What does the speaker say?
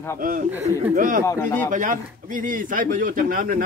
ครับ วิธีประหยัด วิธีใช้ประโยชน์จากน้ำนั่นนะ